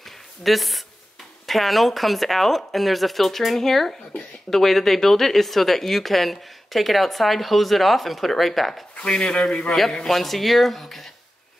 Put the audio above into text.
This panel comes out and there's a filter in here. Okay. The way that they build it is so that you can take it outside, hose it off, and put it right back. Clean it every Yep, once a year. Okay.